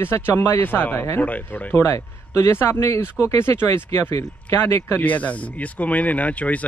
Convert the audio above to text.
जैसा चंबा जैसा आता है ना? थोड़ा है, थोड़ा है। थोड़ा है। तो जैसा आपने इसको कैसे चॉइस किया, फिर क्या देख कर लिया था? इसको मैंने ना चॉइस।